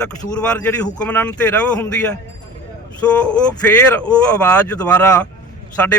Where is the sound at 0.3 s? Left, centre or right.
Centre.